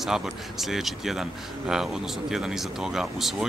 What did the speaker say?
Sabor sljedeći tjedan, odnosno tjedan iza toga usvojiti.